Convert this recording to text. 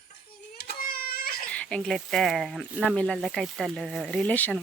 ಎಂಕ್ಲೆತ್ತೆ ನಮ್ಮಿಲ್ಲದ ಕೈತಲ್ ರಿಲೇಷನ್.